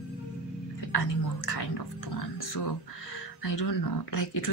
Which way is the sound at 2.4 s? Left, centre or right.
Left.